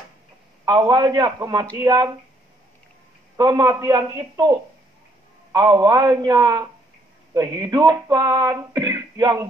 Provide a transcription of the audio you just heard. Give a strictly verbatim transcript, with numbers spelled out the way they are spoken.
Awalnya kematian, kematian itu awalnya kehidupan yang